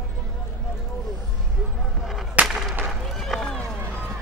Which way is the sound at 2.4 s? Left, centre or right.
Right.